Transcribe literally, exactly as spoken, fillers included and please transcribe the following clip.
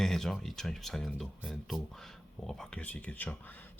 해죠. 이천이십사 년도에는 또 뭐가 바뀔 수 있겠죠.